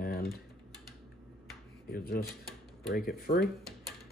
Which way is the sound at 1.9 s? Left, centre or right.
Left.